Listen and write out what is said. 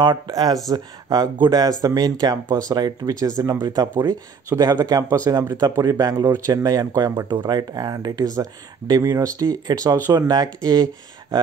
Not as good as the main campus, right, which is in Amritapuri. So they have the campus in Amritapuri, Bangalore, Chennai and Coimbatore, right? And it is a deemed university. It's also a NAAC A.